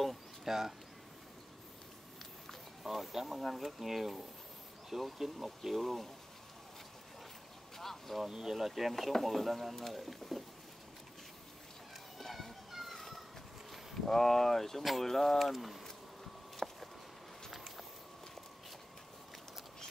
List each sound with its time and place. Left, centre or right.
0.5 s speech: centre
2.8 s speech: centre
7.7 s vehicle: centre
8.3 s speech: centre
8.6 s speech: centre
12.2 s children playing: centre
14.0 s speech: centre
14.8 s speech: centre
15.0 s speech: centre
16.5 s a sound: centre